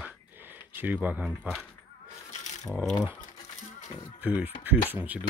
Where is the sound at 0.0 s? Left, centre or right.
Right.